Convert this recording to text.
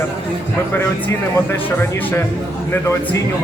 Ми переоцінимо те, що раніше недооцінювали.